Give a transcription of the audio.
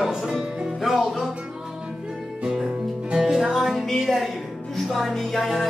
Olsun. Ne oldu? Yine aynı mi'ler gibi. Üç tane mi yan yana.